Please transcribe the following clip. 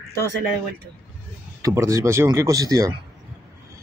Todo se le ha devuelto. ¿Tu participación en qué consistía?